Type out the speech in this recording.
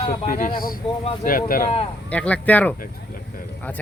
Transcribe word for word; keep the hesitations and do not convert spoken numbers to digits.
তিরিশ তেরো। এক লাখ তেরো। এক লাখ তেরো। আচ্ছা।